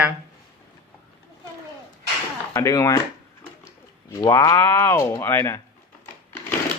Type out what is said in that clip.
ยัง อ่ะดึงออกมา ว้าว อะไรนะ